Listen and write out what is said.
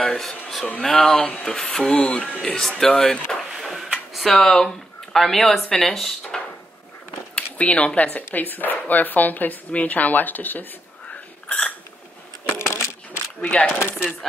Guys, so now the food is done. So our meal is finished. We on plastic plates or foam plates. We ain't trying to wash dishes. We got Chris's.